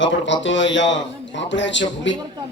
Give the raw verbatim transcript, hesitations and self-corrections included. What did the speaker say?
आपण पाहतोय या मापड्याच्या भूमी.